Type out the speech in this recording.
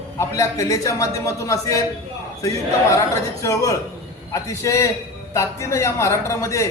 आपल्या कलेच्या माध्यमातून असेल, संयुक्त महाराष्ट्राची चळवळ अतिशय ताकदीनं या महाराष्ट्रामध्ये.